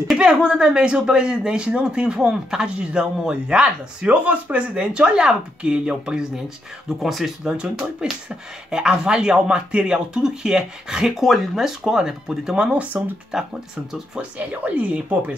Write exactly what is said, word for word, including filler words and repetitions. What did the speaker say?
E pergunta também se o presidente não tem vontade de dar uma olhada. Se eu fosse presidente, eu olhava, porque ele é o presidente do conselho estudantil, então ele precisa é, avaliar o material, tudo que é recolhido na escola, né? Pra poder ter uma noção do que tá acontecendo. Então, se fosse ele, eu olhei, hein? Pô,